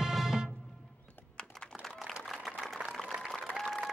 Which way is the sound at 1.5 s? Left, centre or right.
Centre.